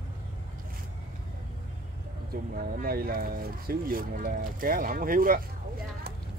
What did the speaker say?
Nói chung là ở đây là xứ vườn này là cá là không có thiếu đó.